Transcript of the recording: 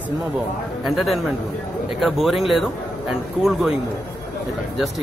Cinema బాగుంది, entertainment ఉంది, ఎక్కడ బోరింగ్ లేదు and cool going movie. ఇట్లా జస్ట్.